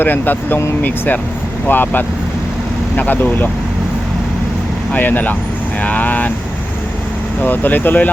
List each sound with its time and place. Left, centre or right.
0.0 s speech: left
4.9 s speech: left
7.4 s speech: left